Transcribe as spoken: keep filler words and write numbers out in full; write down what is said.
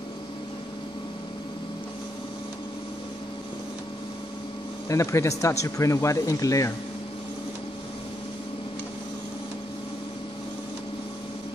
Then the printer starts to print white ink layer.